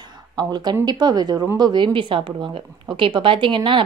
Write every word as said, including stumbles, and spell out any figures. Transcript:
அவங்களுக்கு கண்டிப்பாக இது ரொம்ப விரும்பி சாப்பிடுவாங்க. ஓகே, இப்போ பார்த்தீங்கன்னா.